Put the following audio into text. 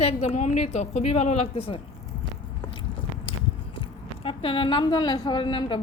একদম অমৃত, খুবই ভালো লাগতেছে। আপনারা নাম জানলে খাবারের নামটা।